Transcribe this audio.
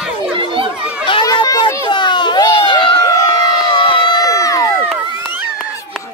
Anapata.